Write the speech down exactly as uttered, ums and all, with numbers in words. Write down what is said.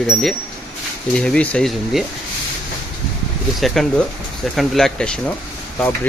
అండి. ఇది heavy size ఉంది. ఇది second second lactation, top.